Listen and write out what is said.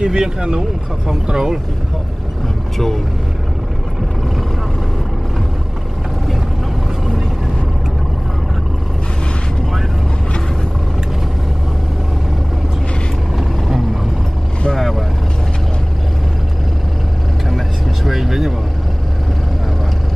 វៀងខាងនោះ control ចូល បាទបាទខាងនេះគេឆ្វេងវិញបង។ បាទ។